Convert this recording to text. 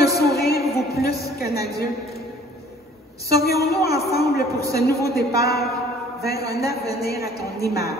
Un sourire vaut plus qu'un adieu. Sourions-nous ensemble pour ce nouveau départ vers un avenir à ton image.